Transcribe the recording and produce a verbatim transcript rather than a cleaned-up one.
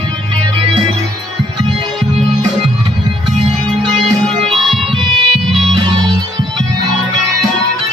(no speech)